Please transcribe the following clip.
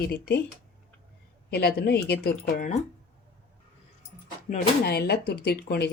ಈ ರೀತಿ ಎಲ್ಲದನ್ನು ಹೀಗೆ ತುರ್ಕೊಳ್ಳೋಣ. ನೋಡಿ, ನಾನೆಲ್ಲ ತುರಿದಿಟ್ಕೊಂಡಿದ್ದೀನಿ.